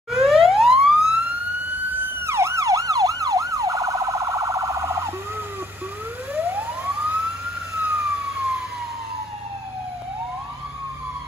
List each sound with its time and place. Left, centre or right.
0.1 s emergency vehicle: centre
2.2 s emergency vehicle: right
6.3 s emergency vehicle: right